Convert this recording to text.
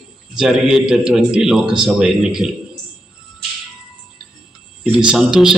జరిగేటటువంటి లోకసభ ఎన్నికలు. ఇది సంతోష.